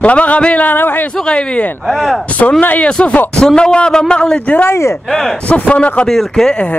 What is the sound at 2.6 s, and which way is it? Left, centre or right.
Speech, left.